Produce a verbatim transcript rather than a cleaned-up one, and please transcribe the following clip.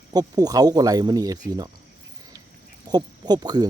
กบภูเขาก็ไหลมื้อนี้ เอฟ ซี เนาะ ครบครบเครื่อง.